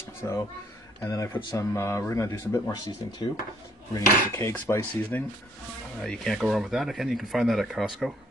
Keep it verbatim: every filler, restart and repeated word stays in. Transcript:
So, and then I put some, uh, we're gonna do some bit more seasoning too. We're gonna use the Keg Spice seasoning. Uh, you can't go wrong with that. Again, you can find that at Costco.